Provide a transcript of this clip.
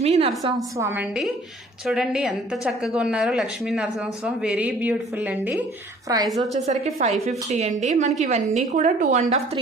లక్ష్మీ నరసింహస్వామి అండి. చూడండి ఎంత చక్కగా ఉన్నారో లక్ష్మీ నరసింహస్వామి, వెరీ బ్యూటిఫుల్ అండి. ప్రైస్ వచ్చేసరికి 550 అండి. మనకి ఇవన్నీ కూడా 2.5 3.